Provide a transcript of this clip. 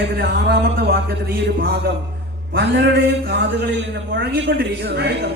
ആറാമത്തെ വാക്യത്തിൽ ഈ ഒരു ഭാഗം പലരുടെയും കാതുകളിൽ ഇങ്ങനെ മുഴങ്ങിക്കൊണ്ടിരിക്കുന്നതായി.